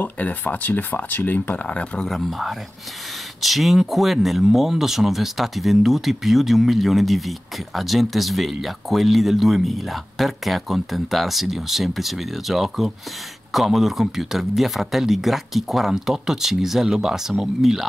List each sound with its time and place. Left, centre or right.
0.0 s speech: left
2.0 s speech: centre